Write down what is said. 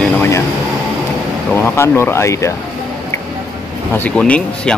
Ini namanya Rumah Makan Nur Aida. Nasi kuning siang.